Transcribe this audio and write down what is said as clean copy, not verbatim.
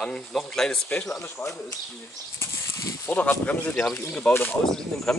Dann noch ein kleines Special an der Schwalbe ist die Vorderradbremse, die habe ich umgebaut auf außenliegenden Bremsen.